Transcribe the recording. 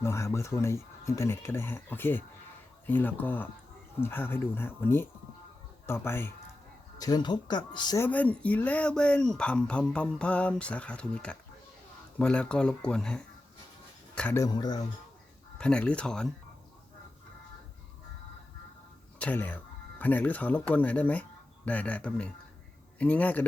ลองหาเบอร์โทรในอินเทอร์เน็ตก็ได้ฮะ โอเค อันนี้เราก็มีภาพให้ดูนะฮะ วันนี้ ต่อไป เชิญพบกับ 7-Eleven พัมพัมพัมพัมสาขาโทมิกะ มาแล้วก็รบกวนฮะ ขาเดิมของเรา แผนกรื้อถอน ใช่แล้ว แผนกรื้อถอนรบกวนหน่อยได้ไหม ได้ได้แป๊บหนึ่ง อันนี้ง่ายกว่า